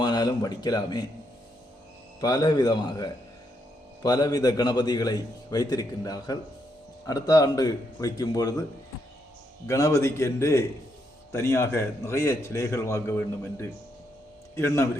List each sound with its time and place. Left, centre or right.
0.0 s speech: centre
2.2 s a man's voice: centre
9.6 s a man's voice: centre